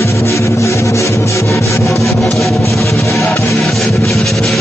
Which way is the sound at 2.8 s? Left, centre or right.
Left.